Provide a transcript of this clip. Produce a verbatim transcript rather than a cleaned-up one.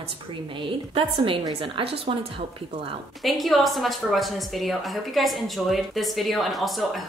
That's pre-made. That's the main reason. I just wanted to help people out. Thank you all so much for watching this video. I hope you guys enjoyed this video, and also I